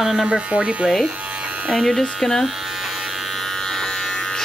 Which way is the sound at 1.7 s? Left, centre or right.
Centre.